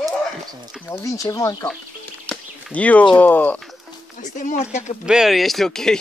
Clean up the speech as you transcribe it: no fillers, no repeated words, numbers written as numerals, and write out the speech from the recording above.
Mi-au vin ceva în cap. Eu! Asta e moartea că... Bear, ești ok?